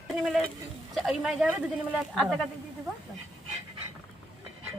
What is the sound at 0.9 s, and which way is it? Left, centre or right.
Speech, centre.